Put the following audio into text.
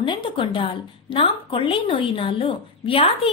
உணர்ந்து கொண்டால் நாம் கொள்ளை நோயினாலோ வியாதி.